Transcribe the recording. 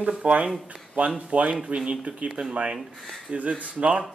One point we need to keep in mind is it's not